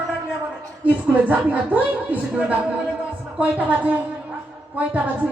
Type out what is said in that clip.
ডাকলি আমাকে? স্কুলে যাবি না তুই? কিসের জন্য ডাকলি? কয়টা বাজে? কয়টা বাজে?